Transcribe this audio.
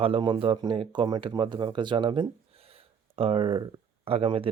ভালো মন্দ আপনি কমেন্টের মাধ্যমে আমাকে জানাবেন। আর আগামী দিন।